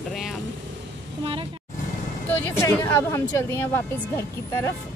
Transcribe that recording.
रहे हैं हम। तुम्हारा क्या? तो जी फ्रेंड अब हम चलते हैं वापस घर की तरफ।